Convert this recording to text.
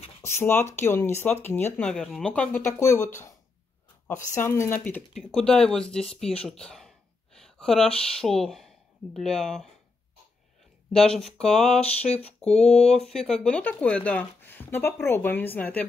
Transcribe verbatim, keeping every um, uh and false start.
Сладкий он, не сладкий, нет, наверное. Но как бы такой вот овсяный напиток. Куда его здесь пишут? Хорошо для... Даже в каше, в кофе, как бы, ну такое, да. Но попробуем, не знаю. Это я